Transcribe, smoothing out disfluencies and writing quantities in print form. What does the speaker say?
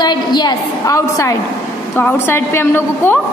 Yes, outside. तो outside पे हम लोगों को।